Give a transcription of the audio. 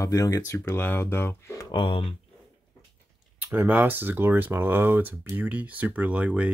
They don't get super loud though. My mouse is a Glorious Model O. It's a beauty, super lightweight.